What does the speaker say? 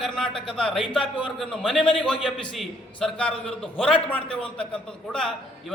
ಕರ್ನಾಟಕದ ರೈತಾಪಿ ವರ್ಗವನ್ನು ಮನೆ ಮನೆಗೆ ಹೋಗಿ ಎಬ್ಬಿಸಿ ಸರ್ಕಾರದ ವಿರುದ್ಧ ಹೋರಾಟ ಮಾಡ್ತೇವೆ ಅಂತಕ್ಕಂಥದ್ದು ಕೂಡ.